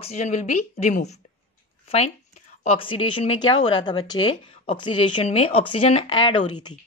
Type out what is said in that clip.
Oxygen will be removed. Fine. Oxidation में क्या हो रहा था बच्चे? ऑक्सीडेशन में ऑक्सीजन ऐड हो रही थी।